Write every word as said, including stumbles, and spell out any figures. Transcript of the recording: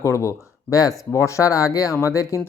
করব। ব্যাস, বর্ষার আগে আমাদের কিন্তু।